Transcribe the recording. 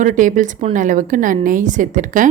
ஒரு table spoon அளவுக்கு நான் நெய் சேர்த்துருக்கேன்.